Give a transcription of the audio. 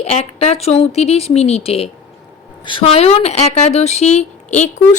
1টা 34 মিনিটে। শয়ন একাদশী 21।